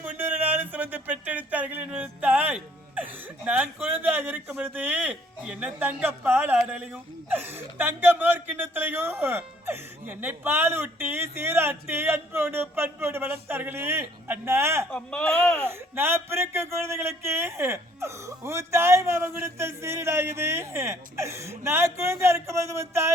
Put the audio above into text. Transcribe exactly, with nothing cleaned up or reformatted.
முன்னூறு நாள் சுமந்து பெற்றெடுத்தார்கள் என்னுடைய தாய். நான் குழந்தையாக இருக்கும் பொழுது என்ன தங்க பால் ஆடலையும் தங்க மோர் கிண்ணத்திலையும் என்னை பால் ஊட்டி சீராட்டி அன்போடு பண்போடு வளர்த்தார்களே அண்ணா. அம்மா. நான் பிறக்க குழந்தைகளுக்கு உன் தாய் மாமா கொடுத்த சீரடாகுது. நான் குழந்தை இருக்கும் போது உன் தாய்.